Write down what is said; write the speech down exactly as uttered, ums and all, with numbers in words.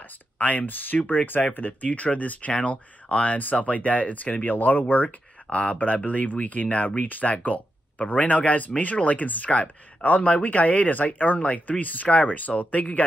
I am super excited for the future of this channel uh, and stuff like that. It's gonna be a lot of work, uh, but I believe we can uh, reach that goal. But for right now, guys, make sure to like and subscribe. On my week hiatus, I earned like three subscribers, so thank you guys.